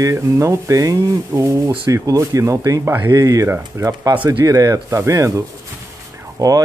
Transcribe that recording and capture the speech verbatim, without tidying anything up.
Não tem o círculo aqui, não tem barreira, já passa direto, tá vendo? Olha.